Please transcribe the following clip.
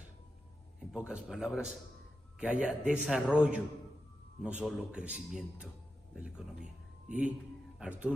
En pocas palabras, que haya desarrollo, no solo crecimiento de la economía. Y Arturo.